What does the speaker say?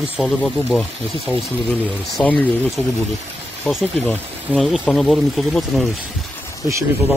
ცვალებადობა, ესეც აუცილებელი არის. სამივე ეგრეთ წოდებული სასუქიდან უნდა იყოს თანაბარი მიწოდება წნევის. ეს შიგნით.